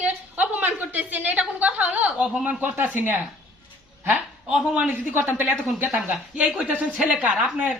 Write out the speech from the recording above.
অপমান করতেছেন, এটা কোনো কথা হলো? অপমান করতাছি না। হ্যাঁ, অপমান যদি করতাম তাহলে এতক্ষণ গেতাম গা। এই কইতাছেন ছেলে কার আপনার?